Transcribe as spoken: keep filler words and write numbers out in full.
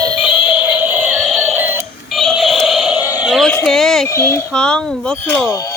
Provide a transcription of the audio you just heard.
โอเค King Kong Buffalo.